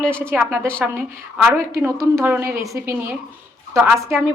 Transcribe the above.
এসেছি আপনাদের সামনে আরও একটি নতুন ধরনের রেসিপি নিয়ে। তো আজকে আমি